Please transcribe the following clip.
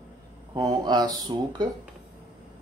Com açúcar.